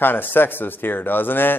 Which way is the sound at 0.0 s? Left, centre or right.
Left.